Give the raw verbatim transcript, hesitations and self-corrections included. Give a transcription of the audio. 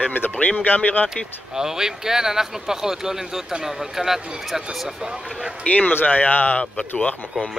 הם מדברים גם עיראקית? ההורים כן, אנחנו פחות, לא לימדו אותנו, אבל קלטנו קצת את השפה. אם זה היה בטוח, מקום.